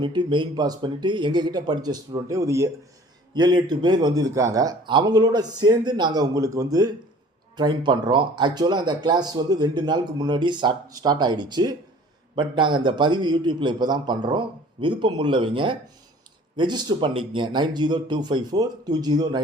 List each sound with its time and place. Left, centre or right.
0.0 s a man's voice: centre